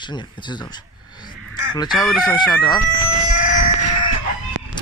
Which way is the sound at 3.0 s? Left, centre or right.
Right.